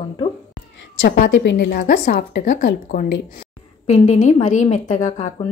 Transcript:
చపాతీ పిండిలాగా సాఫ్ట్గా కలుపుకోండి. పిండిని మరీ మెత్తగా కాకుండా.